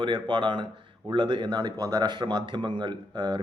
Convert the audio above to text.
ഒരു ഏർപ്പാടാണ് ഉള്ളത് എന്നാണ് ഇപ്പോൾ അന്താരാഷ്ട്ര മാധ്യമങ്ങൾ.